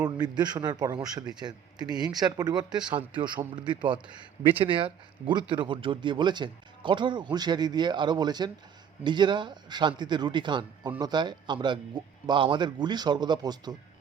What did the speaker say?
নির্দেশনার পরামর্শ দিয়েছেন। তিনি হিংসার পরিবর্তে শান্তি ও সমৃদ্ধির পথ বেছে নেওয়ার গুরুত্বের ওপর জোর দিয়ে বলেছেন। কঠোর হুঁশিয়ারি দিয়ে আরও বলেছেন, নিজেরা শান্তিতে রুটি খান, অন্যথায় আমরা বা আমাদের গুলি সর্বদা প্রস্তুত।